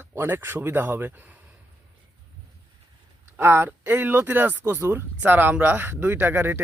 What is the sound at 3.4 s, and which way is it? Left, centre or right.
Speech, right.